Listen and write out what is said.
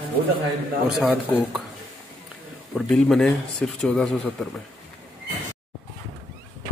और साथ कोक, और बिल बने सिर्फ 1470 रुपये।